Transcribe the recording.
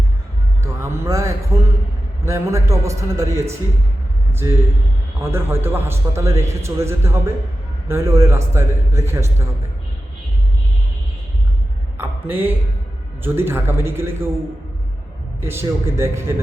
তো আমরা এখন মানে এমন একটা অবস্থানে দাঁড়িয়েছি যে আমাদের হয়তোবা হাসপাতালে রেখে চলে যেতে হবে, নইলে ওরে রাস্তায় রেখে আসতে হবে। আপনি যদি ঢাকা মেডিকেলে কেউ এসে ওকে দেখেন।